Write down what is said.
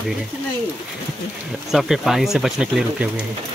भीड़ है, सब के पानी से बचने के लिए रुके हुए हैं।